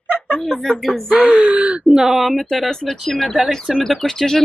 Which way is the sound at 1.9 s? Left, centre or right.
Centre.